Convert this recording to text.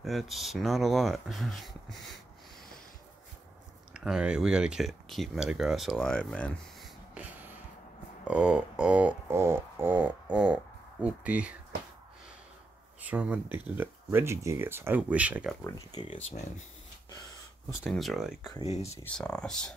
That's not a lot. Alright, we gotta keep Metagross alive, man. Oh, oh, oh, oh, oh. Oopty. So I'm addicted to Regigigas. I wish I got Regigigas, man. Those things are like crazy sauce.